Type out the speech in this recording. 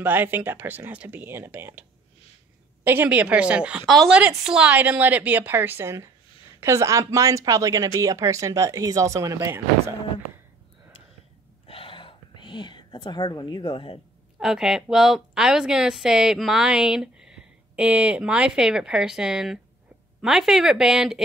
But I think that person has to be in a band. It can be a person. Well, I'll let it slide and let it be a person. Because mine's probably going to be a person, but he's also in a band. So. Oh, man, that's a hard one. You go ahead. Okay. Well, I was going to say mine, my favorite person, my favorite band.